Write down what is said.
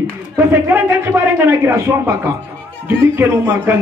Parce que garankan xibare ngana gira suwan baka. Gilli kenu ma.